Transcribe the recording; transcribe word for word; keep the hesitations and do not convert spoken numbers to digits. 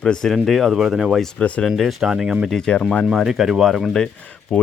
President, അതുപോലെ തന്നെ vice president, standing committee ചെയർമാൻമാർ, Karuvarakundu.